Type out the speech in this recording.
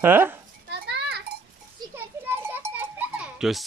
He? Baba, şu keçileri göstersene.